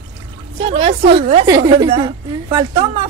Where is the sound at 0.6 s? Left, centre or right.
Right.